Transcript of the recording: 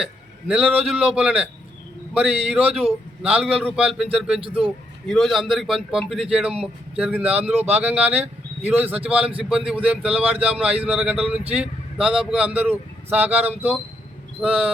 నెల రోజుల లోపలనే మరి ఈరోజు 4,000 రూపాయలు పింఛను పెంచుతూ ఈరోజు అందరికీ పంపిణీ చేయడం జరిగింది. అందులో భాగంగానే ఈరోజు సచివాలయం సిబ్బంది ఉదయం తెల్లవారుజామున 5:30 గంటల నుంచి దాదాపుగా అందరూ సహకారంతో.